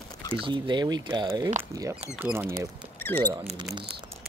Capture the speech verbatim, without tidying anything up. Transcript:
Lizzie, there we go. Yep, good on you. Good on you, Liz.